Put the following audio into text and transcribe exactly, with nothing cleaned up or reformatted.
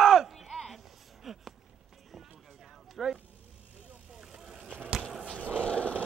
Straight.